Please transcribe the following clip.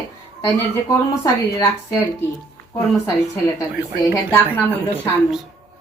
তাই যে কর্মচারী রাখছে আর কি, কর্মচারী ছেলেটা দিছে, হ্যাঁ, ডাক নাম হইলো শানু।